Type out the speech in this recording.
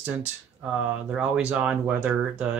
They're always on whether the